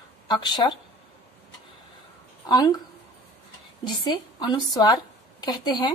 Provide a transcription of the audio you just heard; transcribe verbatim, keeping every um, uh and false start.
अक्षर, अंग जिसे अनुस्वार कहते हैं।